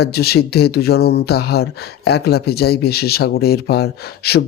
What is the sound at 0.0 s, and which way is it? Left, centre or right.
Speech, left.